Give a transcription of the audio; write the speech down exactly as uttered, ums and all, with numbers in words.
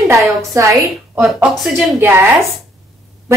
Dioxide और oxygen gas.